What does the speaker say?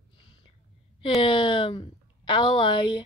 Ally.